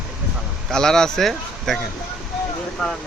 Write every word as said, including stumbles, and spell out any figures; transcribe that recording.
Colour আছে দেখেন। এগুলো কালার।